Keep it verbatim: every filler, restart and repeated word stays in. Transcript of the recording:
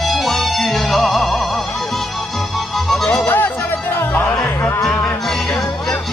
Cualquiera. Aléjate de mí.